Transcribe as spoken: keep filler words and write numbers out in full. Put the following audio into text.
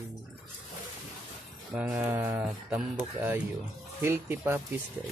Mga tambok ayo. Healthy puppies guys.